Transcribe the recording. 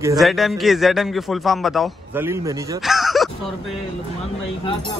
ZM की full form बताओ। जलील manager. 100 रुपये लुकमान भाई की।